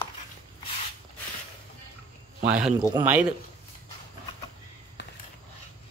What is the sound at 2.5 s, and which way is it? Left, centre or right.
Speech, centre.